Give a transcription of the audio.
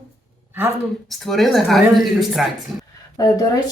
Гарно створили гарні ілюстрації. До речі,